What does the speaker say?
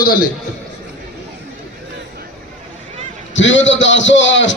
ತ್ರಿವಿಧ ದಾಸೋಹ.